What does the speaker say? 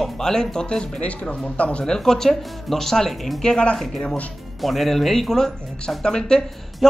¿Vale? Entonces veréis que nos montamos en el coche, nos sale en qué garaje queremos poner el vehículo exactamente y